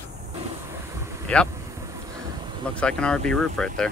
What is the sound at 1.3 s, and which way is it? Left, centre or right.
Speech, centre.